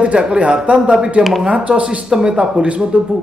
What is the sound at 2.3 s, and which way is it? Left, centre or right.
Speech, right.